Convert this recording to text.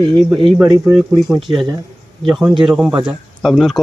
এই বাড়ি পরে 20-25 হাজার, যখন যেরকম বাজার। আপনার।